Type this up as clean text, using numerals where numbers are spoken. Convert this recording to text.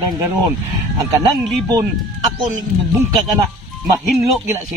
Nang ganon, ang kanang libon ako bungkag ana mahinlo gina.